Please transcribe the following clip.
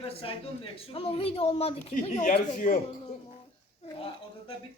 Saydın eksik. Ama video olmadı ki. Yarısı yok. Ha, odada bir.